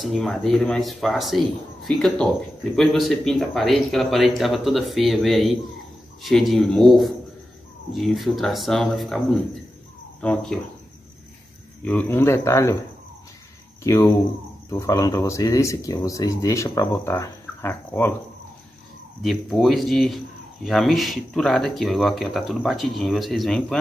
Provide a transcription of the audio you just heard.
De madeira, mas faça aí, fica top. Depois você pinta a parede, aquela parede tava toda feia, vê aí, cheia de mofo, de infiltração, vai ficar bonita. Então aqui, ó, um detalhe, ó, que eu tô falando pra vocês é isso aqui, ó. Vocês deixam pra botar a cola depois de já misturada aqui, ó, igual aqui, ó, tá tudo batidinho. Vocês vêm e põem.